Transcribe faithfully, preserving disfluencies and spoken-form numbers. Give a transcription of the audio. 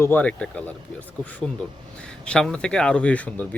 সোবার একটা colour viewers, খুব সুন্দর। সামনে থেকে আরও বেশি সুন্দর।